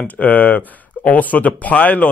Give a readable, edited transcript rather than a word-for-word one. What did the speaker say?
Also the pylon.